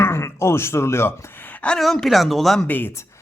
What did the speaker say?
oluşturuluyor. Yani ön planda olan beyit.